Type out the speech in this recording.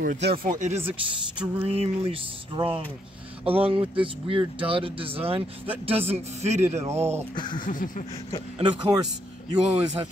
Therefore, it is extremely strong, along with this weird dotted design that doesn't fit it at all. And of course, you always have